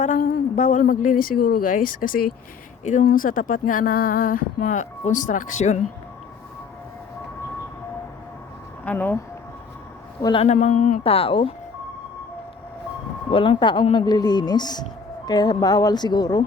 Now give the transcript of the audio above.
Parang bawal maglinis siguro, guys, kasi itong sa tapat nga na mga construction. Ano, wala namang tao. Walang taong naglilinis. Kaya bawal siguro.